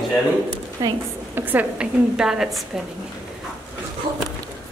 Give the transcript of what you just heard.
Jenny. Thanks. Except I can be bad at spinning.